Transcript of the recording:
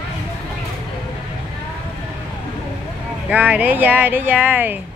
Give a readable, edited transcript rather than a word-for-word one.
Rồi đi về, đi về.